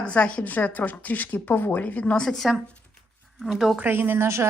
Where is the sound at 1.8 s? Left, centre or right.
Left.